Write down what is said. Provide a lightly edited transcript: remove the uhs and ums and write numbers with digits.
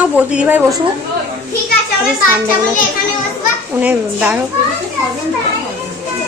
দিদিভাই বসুক। ঠিক আছে, আমার বাচ্চা বলে এখানে বসবো। উনি দাঁড়ো।